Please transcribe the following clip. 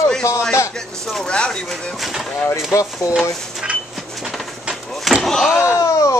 Combat. Getting so rowdy with him. Rowdy buff boy. Oh!